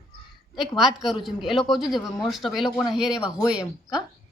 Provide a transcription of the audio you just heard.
એક વાત કરું છું એમ કે એ લોકો જોજે, મોસ્ટ ઓફ એ લોકોના હેર એવા હોય એમ કા.